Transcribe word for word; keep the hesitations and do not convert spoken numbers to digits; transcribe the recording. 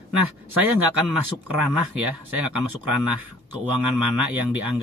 Nah, saya nggak akan masuk ranah ya, saya nggak akan masuk ranah keuangan mana yang dianggap.